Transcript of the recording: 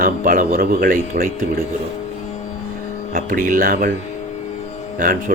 நாம் பல உறவுகளை துளைத்து விடுகிறோம். அப்படி இல்லாமல் நான்.